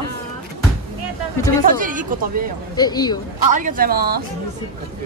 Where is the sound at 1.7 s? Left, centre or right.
Right.